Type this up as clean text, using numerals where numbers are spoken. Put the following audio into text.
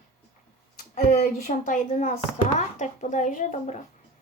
10, 11, tak podejrzę, dobra.